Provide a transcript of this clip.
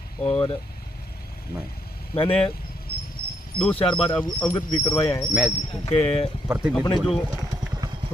और मैंने 2-4 बार अवगत भी करवाया है कि अपने जो।